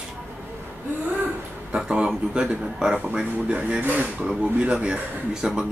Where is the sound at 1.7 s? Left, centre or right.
Centre.